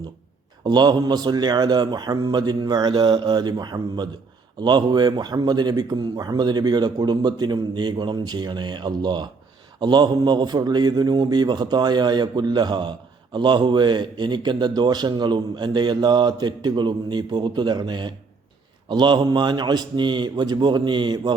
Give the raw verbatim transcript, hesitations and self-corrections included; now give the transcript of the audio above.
അള്ളാഹുമ്മ സല്ലി അലാ മുഹമ്മദിൻ വഅലാ ആലി മുഹമ്മദ്. അള്ളാഹുവെ, മുഹമ്മദ് നബിക്കും മുഹമ്മദ് നബിയുടെ കുടുംബത്തിനും നീ ഗുണം ചെയ്യണേ അള്ളാഹ്. അള്ളാഹുമ്മ ഗഫിർ ലീ ദുനൂബി വഖതായായ കുല്ലഹ. അള്ളാഹുവെ, എനിക്കെന്റെ ദോഷങ്ങളും എന്റെ എല്ലാ തെറ്റുകളും നീ പുറത്തു തരണേ. അള്ളാഹുമ്മ അൻഇശ്നി വജ്ബുർനി.